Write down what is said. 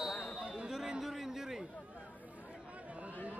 Injury injury injury.